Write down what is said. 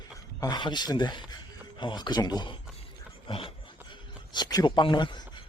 아, 하기 싫은데. 그 정도. 10km 빵런.